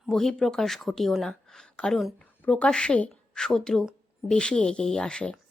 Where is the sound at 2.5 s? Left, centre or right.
Centre.